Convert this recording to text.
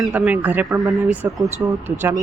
તમે ઘરે પણ બનાવી શકો છો. તો ચાલો.